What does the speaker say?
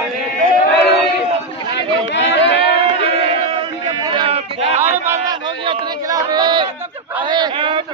अरे बस बस हो गया, उतने खिला रे। अरे।